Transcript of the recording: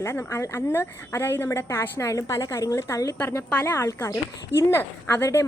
അന്ന് അതായത് നമ്മുടെ പാഷനായാലും പല കാര്യങ്ങളും തള്ളിപ്പറഞ്ഞ പല ആൾക്കാരും ഇന്ന് അവരുടെ.